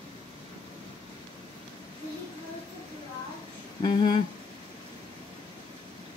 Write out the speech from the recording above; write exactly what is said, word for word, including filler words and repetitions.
Did he close the garage? Mm-hmm.